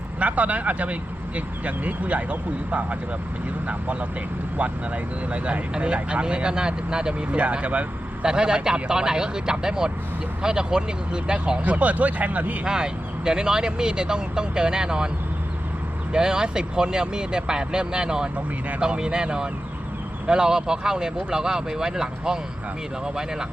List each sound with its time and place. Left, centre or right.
0.2 s speech: right
5.3 s speech: right
8.2 s speech: centre
11.6 s speech: right
12.6 s speech: centre
16.1 s speech: centre